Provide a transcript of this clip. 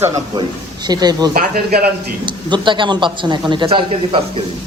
95। সেটাই বলছি। বাটের গ্যারান্টি। দুধটা কেমন পাচ্ছেন এখন এটা? 4 KG 5 KG.